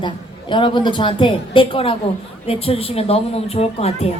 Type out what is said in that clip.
여러분도 저한테 내 거라고 외쳐주시면 너무너무 좋을 것 같아요.